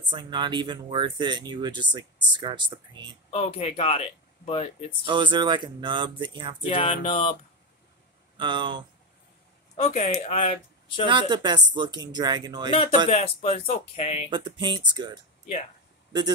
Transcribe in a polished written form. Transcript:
It's like not even worth it, and you would just like scratch the paint. Okay, got it. But it's... Oh, is there like a nub that you have to do? Yeah, nub. Oh. Okay, I showed not the best looking Dragonoid. Not the best, but it's okay. But the paint's good. Yeah. The